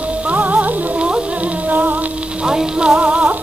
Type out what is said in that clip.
Բանվորենա, այն լավ։